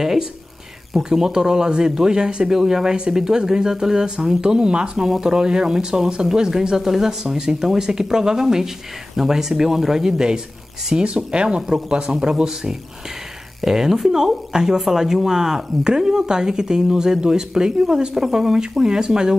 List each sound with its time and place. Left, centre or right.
0.0 s speech: centre